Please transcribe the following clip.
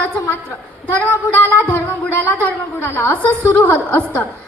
मात्र धर्म बुडाला, धर्म बुडाला, धर्म बुडाला असं सुरू असतं.